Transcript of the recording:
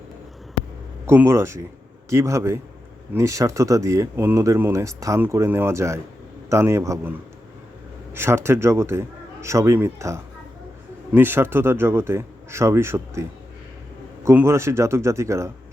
কুম্ভ রাশি, কীভাবে নিঃস্বার্থতা দিয়ে অন্যদের মনে স্থান করে নেওয়া যায় তা নিয়ে ভাবুন। স্বার্থের জগতে সবই মিথ্যা, নিঃস্বার্থতার জগতে সবই সত্যি। কুম্ভ রাশির জাতক জাতিকারা।